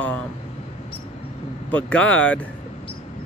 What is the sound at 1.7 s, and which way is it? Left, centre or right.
Speech, centre.